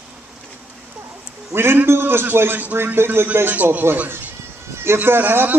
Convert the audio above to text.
We didn't build this place to breed big league baseball players. If that happened,